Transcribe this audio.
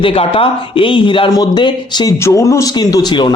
কাটা এই হীরার মধ্যে সেই জৌলুস কিন্তু ছিল না।